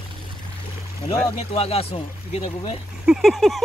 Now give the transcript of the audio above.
Men lè w gen 3 gason, li gentan koupe.